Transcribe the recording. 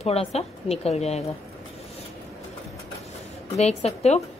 थोड़ा सा निकल जाएगा। देख सकते हो।